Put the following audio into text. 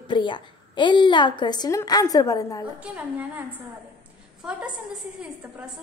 പ്രിയ, എല്ലാ ക്വസ്റ്റിനും ആൻസർ പറയുന്ന ആൾ. Okay ma'am, ഞാൻ ആൻസർ പറയാം. Photosynthesis is the process.